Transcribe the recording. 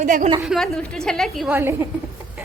দেখুন আমার দুষ্টু ছেলে কি বলে।